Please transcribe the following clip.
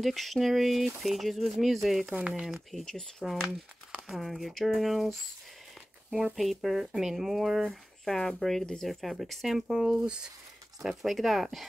Dictionary, pages with music on them, pages from your journals, more paper, I mean more fabric. These are fabric samples, stuff like that.